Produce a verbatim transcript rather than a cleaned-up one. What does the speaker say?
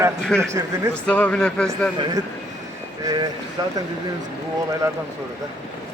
Geçirdiniz. Mustafa bir nefeslendi. Evet. Ee, zaten dediğimiz gibi bu olaylardan sonra da.